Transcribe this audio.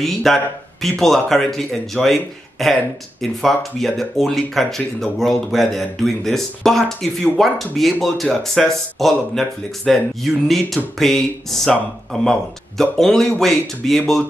That people are currently enjoying. And in fact, we are the only country in the world where they are doing this. But if you want to be able to access all of Netflix, then you need to pay some amount. The only way to be able